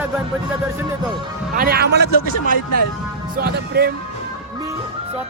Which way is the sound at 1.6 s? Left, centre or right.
Right.